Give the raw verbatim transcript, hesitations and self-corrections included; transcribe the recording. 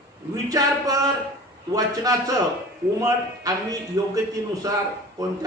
विचारपर वचनाचं उमट आम्ही योग्यतेनुसार कोणत्या.